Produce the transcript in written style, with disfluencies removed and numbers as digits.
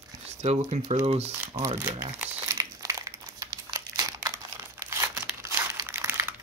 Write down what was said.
Still looking for those autographs.